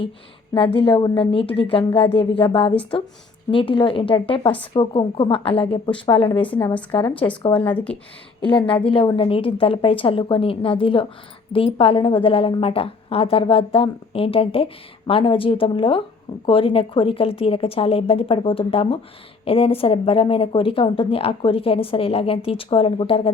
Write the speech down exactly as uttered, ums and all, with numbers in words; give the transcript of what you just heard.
నదిలో ఉన్న నీటిని గంగాదేవిగా భావిస్తూ నీటిలో ఏంటంటే పసుపు, కుంకుమ అలాగే పుష్పాలను వేసి నమస్కారం చేసుకోవాలి నదికి. ఇలా నదిలో ఉన్న నీటిని తలపై చల్లుకొని నదిలో దీపాలను వదలాలన్నమాట. ఆ తర్వాత ఏంటంటే మానవ జీవితంలో కోరిన కోరికలు తీరక చాలా ఇబ్బంది పడిపోతుంటాము. ఏదైనా సరే బలమైన కోరిక ఉంటుంది. ఆ కోరిక అయినా సరే ఎలాగైనా తీర్చుకోవాలనుకుంటారు కదా.